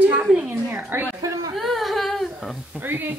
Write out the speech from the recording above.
What's happening in here? Are you put them on? Are you gonna